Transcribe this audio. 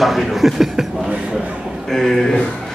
Imagino.